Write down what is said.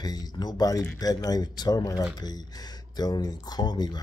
Page. Nobody better not even tell them I got a page. They don't even call me by.